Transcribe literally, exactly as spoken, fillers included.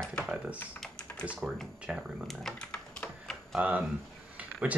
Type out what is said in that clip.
By this Discord chat room I'm in. Um, which